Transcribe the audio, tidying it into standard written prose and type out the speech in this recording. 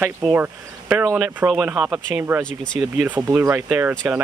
Type 4 barrel in it, ProWin hop-up chamber, as you can see the beautiful blue right there. It's got a